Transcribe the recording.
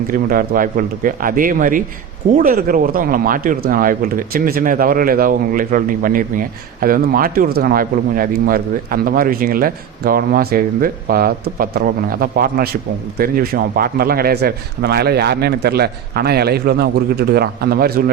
Increment ஆகிறதுக்கு வாய்ப்புகள் இருக்குது. அதே மாதிரி கூட இருக்கிற ஒருத்தன் உங்களை மாட்டி விடுறதுக்கான வாய்ப்புகள் இருக்குது. சின்ன சின்ன தவறுகள் ஏதாவது உங்கள் லைஃப்பில் நீங்கள் பண்ணியிருப்பீங்க, அது வந்து மாட்டி விடுறதுக்கான வாய்ப்புகளும் கொஞ்சம் அதிகமாக இருக்குது. அந்த மாதிரி விஷயங்களில் கவனமாக சேர்ந்து பார்த்து பத்திரமா பண்ணுங்கள். அதான் பார்ட்னர்ஷிப். உங்களுக்கு தெரிஞ்ச விஷயம். அவன் பார்ட்னர்லாம் கிடையாது சார், அந்த நாயெல்லாம் யாருன்னே எனக்கு தெரில, ஆனால் என் லைஃப்பில் வந்து அவன் குறுக்கிட்டு இருக்கிறான், அந்த மாதிரி சூழ்நிலை.